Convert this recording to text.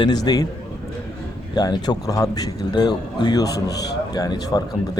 Deniz değil. Yani çok rahat bir şekilde uyuyorsunuz. Yani hiç farkında.